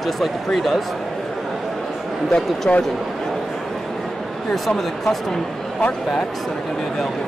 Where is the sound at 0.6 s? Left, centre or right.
Centre.